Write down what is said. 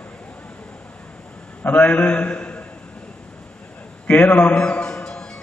അതായത് കേരളം.